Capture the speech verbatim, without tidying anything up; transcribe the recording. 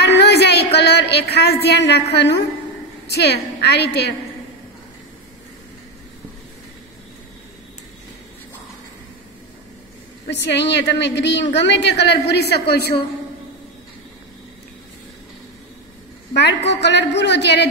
ન જાય કલર, એ ખાસ ધ્યાન રાખવાનું છે આ રીતે. પછી અહીંયા તમે ગ્રીન ગમે તે કલર પૂરી શકો છો. બાળકો કલર પૂરો ત્યારે.